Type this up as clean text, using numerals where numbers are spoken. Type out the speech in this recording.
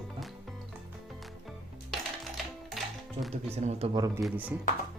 14 পিসের মতো বরফ দিয়ে দিছি।